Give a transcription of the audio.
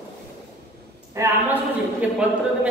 હવે આમાં શું છે કે પત્ર તમે